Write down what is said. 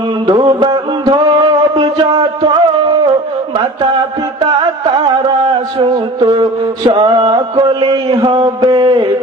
বন্ধু বান্ধব যত, মাতা পিতা তারা সুত, সকলেই হবে।